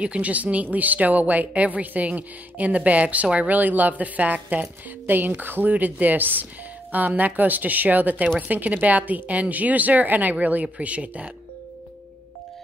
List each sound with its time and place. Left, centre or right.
0.0 s a woman's voice: right